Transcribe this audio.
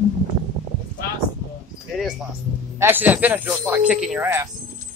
It's possible. It is possible. Actually, that Benadryl is probably kicking your ass.